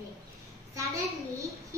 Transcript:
Suddenly,